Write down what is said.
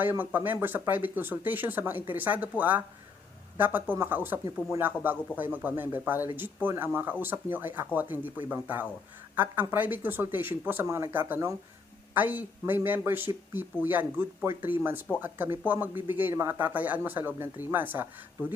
Kayo magpa-member sa private consultation sa mga interesado po dapat po makausap niyo po muna ako bago po kayo magpa-member para legit po na ang mga kausap niyo ay ako at hindi po ibang tao. At ang private consultation po sa mga nagtatanong ay may membership fee po yan. Good for 3 months po. At kami po ang magbibigay ng mga tatayaan mo sa loob ng 3 months. Sa 2